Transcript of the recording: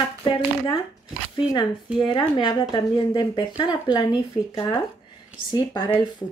Pérdida financiera, me habla también de empezar a planificar, ¿sí? Para el futuro.